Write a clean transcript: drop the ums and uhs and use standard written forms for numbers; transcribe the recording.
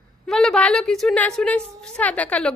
বলো ভালো কিছু না শুনে সাদা কালো।